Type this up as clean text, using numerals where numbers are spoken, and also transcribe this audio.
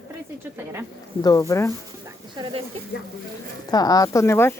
34. Добре. Так, ще редиски? Та, а то не ваші?